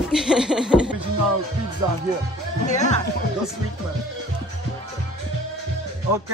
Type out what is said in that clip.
Original pizza here. Yeah. The sweet one. Okay.